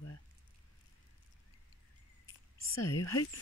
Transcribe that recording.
So hopefully.